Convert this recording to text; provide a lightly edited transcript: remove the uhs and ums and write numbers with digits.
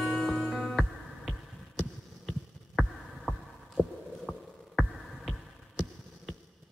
(no speech)